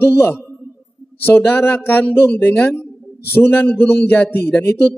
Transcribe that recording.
Abdullah, saudara kandung dengan Sunan Gunung Jati, dan itu